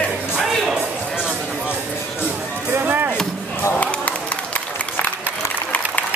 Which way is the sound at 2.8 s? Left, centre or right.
Right.